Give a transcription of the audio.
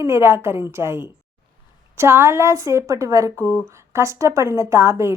నిరాకరించాయి. చాలాసేపటి వరకు కష్టపడిన తాబేలు.